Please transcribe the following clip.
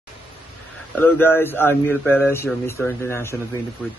Hello guys, I'm Neil Perez, your Mr. International 2014.